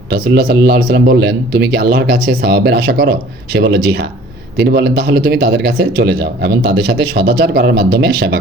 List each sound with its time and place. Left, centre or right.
0.1 s speech: right